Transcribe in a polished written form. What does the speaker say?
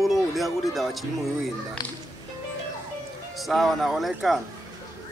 Ule uli dawa chilimu yuinda. Sawa na olekana.